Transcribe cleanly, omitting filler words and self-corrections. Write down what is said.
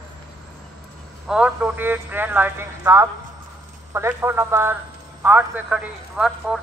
On duty train lighting staff platform number 8 पे खड़ी 14।